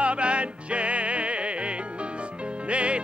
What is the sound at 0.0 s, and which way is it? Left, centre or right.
Music, right.